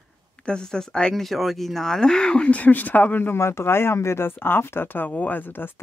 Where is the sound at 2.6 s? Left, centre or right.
Left.